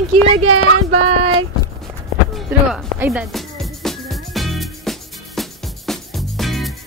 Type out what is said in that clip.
Thank you again. Bye. True. Ay, Dad.